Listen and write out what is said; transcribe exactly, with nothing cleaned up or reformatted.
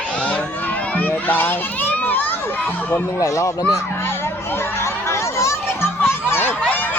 เดี๋ยวตาย คนหนึ่งหลายรอบแล้วเนี่ย เอา